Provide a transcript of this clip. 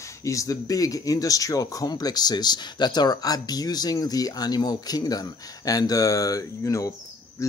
Is the big industrial complexes that are abusing the animal kingdom and, you know,